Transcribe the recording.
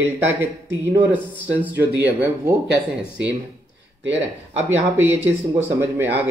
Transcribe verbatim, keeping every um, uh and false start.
Delta के तीनों resistance जो दिए हुए हैं वो कैसे हैं, सेम है। क्लियर है। अब यहाँ पे ये चीज तुमको समझ में आ गई।